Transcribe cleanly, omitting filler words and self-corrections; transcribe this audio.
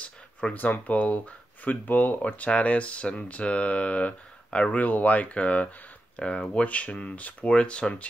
For example, football or tennis, and I really like watching sports on